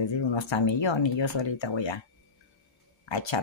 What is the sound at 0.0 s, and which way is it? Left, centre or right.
Speech, left.